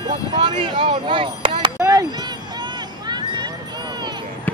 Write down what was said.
Come on, Kamani. Oh, nice, nice. Hey.